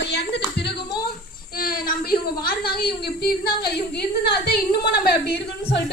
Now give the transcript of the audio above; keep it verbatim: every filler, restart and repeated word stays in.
இறந்துட்ட பிறகுமும் அஹ் நம்ம இவங்க வாழ்ந்தாங்க, இவங்க இப்படி இருந்தாங்க, இவங்க இருந்தனால தான் இன்னுமும் நம்ம அப்படி இருக்கணும்னு சொல்லிட்டு.